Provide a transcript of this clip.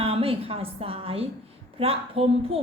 ไม่ขาดสาย พระพรหมผู้